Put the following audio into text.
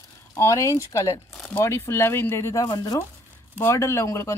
Orange colour body ஃபுல்லாகவே இந்த இதுதான் வந்துடும். பார்டரில் உங்களுக்கு.